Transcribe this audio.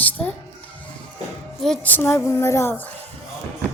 Ve Çınar bunları aldı.